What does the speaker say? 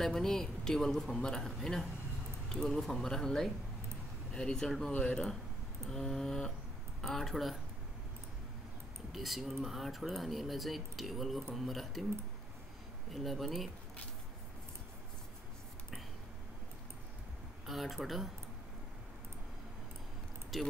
पनि टेबलको फर्ममा राखौँ हैन। टेबलको फर्ममा राख्नलाई रिजल्टमा गएर 8वटा डेसिमलमा 8वटा, अनि यसलाई चाहिँ टेबलको फर्ममा राख्थ्यौँ। यसलाई पनि 8वटा।